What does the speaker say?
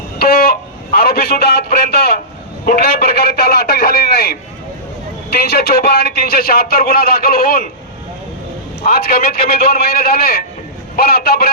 तो आरोपी सुद्धा आजपर्यंत कुठल्याही प्रकारे त्याला अटक झालेली नाही. 354 आणि 376 गुन्हा दाखल होऊन आज कमीत कमी 2 महिने झाले, पण आतापर्यंत.